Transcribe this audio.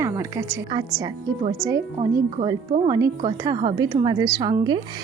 আমার কাছে। আচ্ছা, এ পর্যায়ে অনেক গল্প অনেক কথা হবে তোমাদের সঙ্গে।